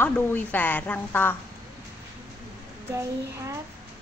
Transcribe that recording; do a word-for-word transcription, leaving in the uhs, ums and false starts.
Đuôi và răng to. They have.